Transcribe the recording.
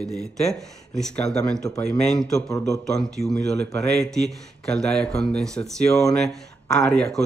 Vedete, riscaldamento pavimento, prodotto antiumido alle pareti, caldaia a condensazione, aria